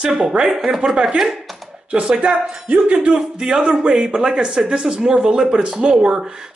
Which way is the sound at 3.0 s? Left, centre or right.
Right.